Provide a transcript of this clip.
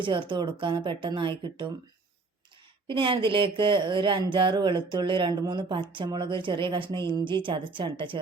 ചേർത്ത് കൊടുക്കുക, പെട്ടെന്നായി കിട്ടും. പിന്നെ ഞാനിതിലേക്ക് ഒരു 5-6 വെളുത്തുള്ളി, 2-3 പച്ചമുളക്, ഒരു ചെറിയ കഷ്ണം ഇഞ്ചി ചതച്ചാണ് കേട്ടോ.